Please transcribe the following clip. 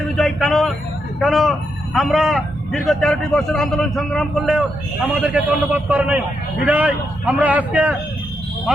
বিজয় কেন কেন আমরা দীর্ঘ 13টি বছর আন্দোলন সংগ্রাম করলেও আমাদেরকে কর্ণপাত করে নাই। বিধায় আমরা আজকে।